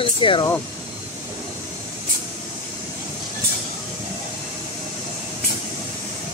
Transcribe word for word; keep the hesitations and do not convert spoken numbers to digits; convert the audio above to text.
Quero.